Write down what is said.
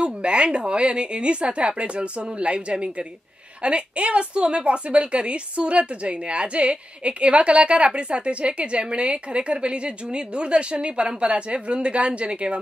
Band હોય અને એની સાથે આપણે જલસોનું લાઈવ જેમિંગ કરીએ, અને એ વસ્તુ અમે પોસિબલ કરી સુરત જઈને. આજે એક એવા કલાકાર આપણી સાથે છે કે જેમણે ખરેખર પેલી જે જૂની દૂરદર્શનની પરંપરા છે, વૃંદગાન જેને કહેવામાં.